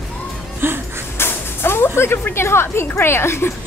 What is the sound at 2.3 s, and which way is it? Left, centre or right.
Speech, left.